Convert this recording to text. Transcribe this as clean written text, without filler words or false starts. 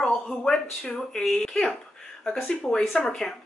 Who went to a camp, like a sleepaway summer camp.